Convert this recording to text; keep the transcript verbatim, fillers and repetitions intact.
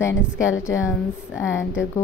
And skeletons and.